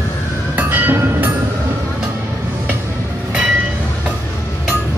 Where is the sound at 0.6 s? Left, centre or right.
Right.